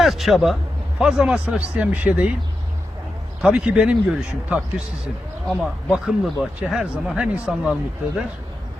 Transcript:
Biraz çaba, fazla masraf isteyen bir şey değil. Tabii ki benim görüşüm, takdir sizin. Ama bakımlı bahçe her zaman hem insanlar mutlu eder.